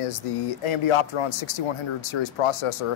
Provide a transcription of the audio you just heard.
Is the AMD Opteron 6100 series processor.